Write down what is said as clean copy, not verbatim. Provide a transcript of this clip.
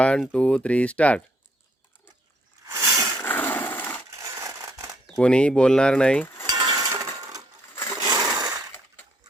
1 2 3 start. कोणीही बोलणार नाही.